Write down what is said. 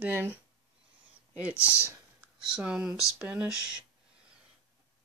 Then it's some Spanish.